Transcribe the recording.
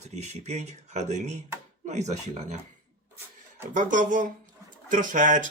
45, HDMI, no i zasilania. Wagowo troszeczkę.